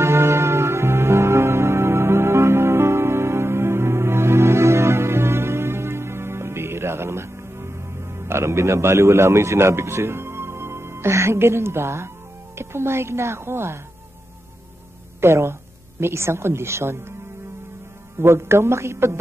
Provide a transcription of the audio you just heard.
Pambihira ka naman. Parang binabaliwala mo yung sinabi ko sa'yo. Ganun ba? Eh, pumayag na ako ah. Pero may isang kondisyon. Huwag kang makipag